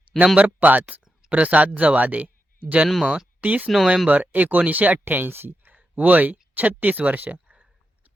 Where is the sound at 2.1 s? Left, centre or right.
Right.